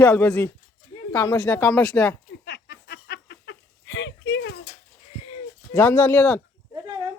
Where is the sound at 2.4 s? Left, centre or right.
Left.